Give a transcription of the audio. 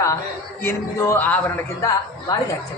ఎనిమిదో ఆవరణ కింద వారికి.